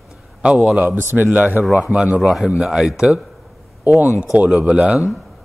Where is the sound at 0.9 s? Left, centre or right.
Right.